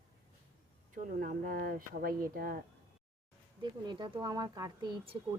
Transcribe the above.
চলুন আমরা সবাই এটা দেখুন, এটা তো আমার কাটতে ইচ্ছে।